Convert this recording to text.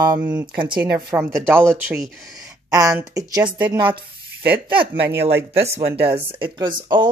container from the Dollar Tree, and it just did not fit that many like this one does. It goes all